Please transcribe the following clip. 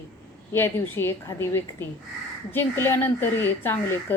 या दिवशी एखादी व्यक्ती जिंकल्यानंतरही चांगले.